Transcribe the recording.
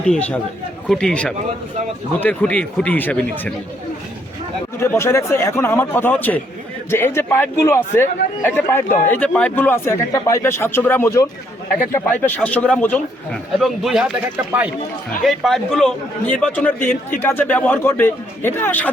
হিসাবে। খুঁটি হিসাবে, বুথের খুঁটি হিসাবে নিচ্ছেন। দুটো বসায় রাখছে। এখন আমার কথা হচ্ছে যে এই যে পাইপগুলো আছে, একটা পাইপ দাও, এই যে পাইপগুলো আছে, এক একটা পাইপে 700 গ্রাম ওজন, এক একটা পাইপে 700 গ্রাম ওজন এবং দুই হাত এক একটা পাইপ। এই পাইপগুলো নির্বাচনের দিন কি কাজে ব্যবহার করবে এটা।